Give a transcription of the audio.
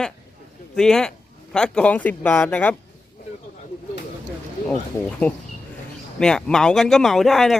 สีฮะพระกอง10 บาทนะครับ โอ้โห เนี่ยเหมากันก็เหมาได้นะ